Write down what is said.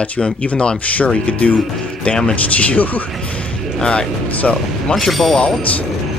At you, even though I'm sure he could do damage to you. Alright, so launch your bow out.